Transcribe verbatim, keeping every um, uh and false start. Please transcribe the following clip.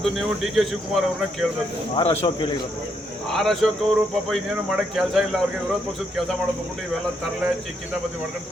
ಅದು ನೀವು D K Shivakumar ಅವ್ರನ್ನ ಕೇಳಬೇಕು. ಆರ್ ಅಶೋಕ್ ಹೇಳಿರೋದು. ಆರ್ ಅಶೋಕ್ ಅವರು ಪಾಪ ಇನ್ನೇನು ಮಾಡಕ್ಕೆ ಕೆಲಸ ಇಲ್ಲ ಅವ್ರಿಗೆ. ವಿರೋಧ ಪಕ್ಷದ ಕೆಲಸ ಮಾಡೋದು ಬಿಟ್ಟು ಇವೆಲ್ಲ ತರಲೆ ಚಿಕ್ಕಿಂದ ಬತ್ತಿ ಮಾಡ್ಕೊಂಡು.